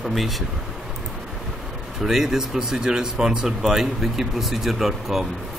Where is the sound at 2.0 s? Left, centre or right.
Centre.